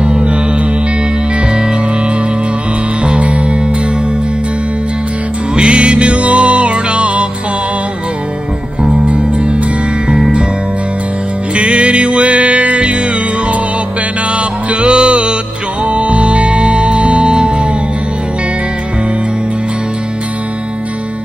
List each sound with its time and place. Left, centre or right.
0.0 s music: right
3.2 s music: right
5.5 s music: right
8.9 s music: right
10.0 s music: right
11.5 s music: right
14.3 s music: right